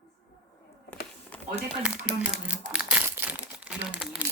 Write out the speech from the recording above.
어제까지 그런다고 해놓고 이러는.